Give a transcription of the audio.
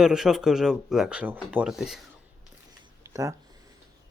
Розчоскою вже легше впоратись. Так?